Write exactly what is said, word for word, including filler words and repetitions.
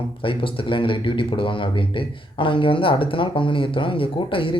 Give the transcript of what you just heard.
தைப்பூசத்துக்குலாம் எங்களுக்கு டியூட்டி போடுவாங்க அப்படின்ட்டு. ஆனால் இங்கே வந்து அடுத்த நாள் பங்குனி உத்திரம், இங்கே கூட்டம்.